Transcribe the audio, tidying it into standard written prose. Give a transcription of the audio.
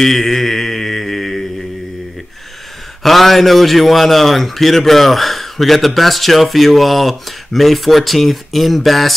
Hi, Nogojiwanong, Peterborough. We got the best show for you all, May 14th in Bass.